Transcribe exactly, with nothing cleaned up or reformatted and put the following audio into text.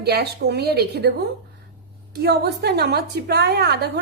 Gas কমিয়ে রেখে দেবো। কি অবস্থায় নামাচ্ছি, প্রায় আধা ঘন্টা।